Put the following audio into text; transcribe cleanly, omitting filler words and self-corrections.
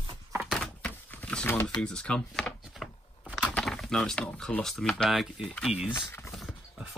This is one of the things that's come. No, it's not a colostomy bag, it is a